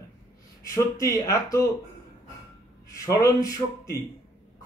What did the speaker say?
সত্যি এত স্মরণ শক্তি।